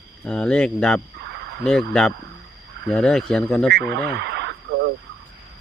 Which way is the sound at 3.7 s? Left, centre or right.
Right.